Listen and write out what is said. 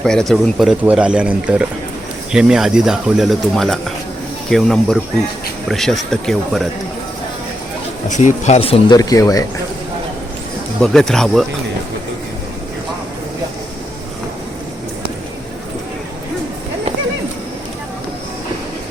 पायऱ्या चढून परत वर आल्यानंतर हे मी आधी दाखवलेलं तुम्हाला केव नंबर 2, प्रशस्त केव परत. अशी फार सुंदर केव आहे, बघत राहावं.